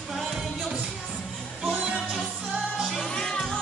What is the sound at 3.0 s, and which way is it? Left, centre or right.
Music, left.